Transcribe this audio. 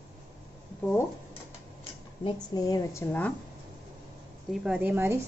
இப்போது next layer வச்சிடலாம். திருப்பி அதே மாதிரி.